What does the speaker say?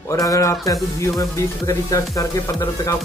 और अगर आप चाहें तो जियो में 20 रुपये का रिचार्ज करके 15 रुपये का।